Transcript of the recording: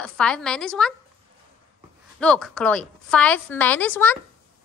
5 minus 1? Look, Chloe, 5 minus 1?